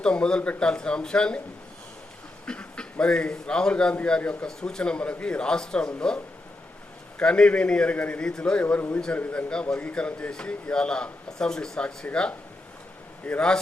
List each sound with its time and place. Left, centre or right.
0.0 s a man's voice: centre
2.5 s a man's voice: centre
7.2 s a man's voice: centre
9.1 s a man's voice: left
9.5 s a man's voice: centre
13.2 s a man's voice: centre